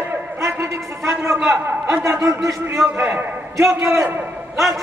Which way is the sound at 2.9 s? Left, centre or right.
Right.